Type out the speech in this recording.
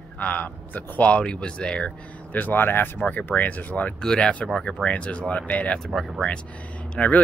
The quality was there. There's a lot of aftermarket brands. There's a lot of good aftermarket brands. There's a lot of bad aftermarket brands. And I really